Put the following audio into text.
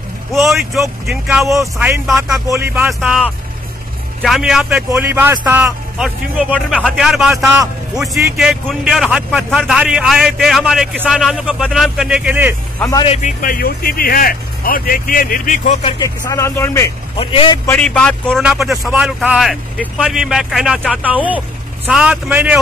वो जो जिनका वो शाहीन बाग का गोलीबाज था, जामिया पे गोलीबाज था और सिंघू बॉर्डर में हथियारबाज था, उसी के गुंडे और हाथ पत्थरधारी आए थे हमारे किसान आंदोलन को बदनाम करने के लिए। हमारे बीच में युवती भी है और देखिए निर्भीक होकर के किसान आंदोलन में। और एक बड़ी बात कोरोना पर जो सवाल उठा है, इस पर भी मैं कहना चाहता हूँ, 7 महीने।